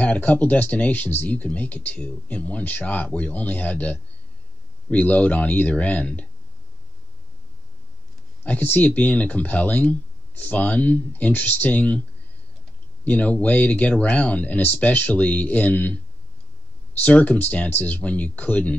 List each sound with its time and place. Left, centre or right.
0.0 s speech: left
8.5 s speech: left
13.0 s speech: left
17.0 s speech: left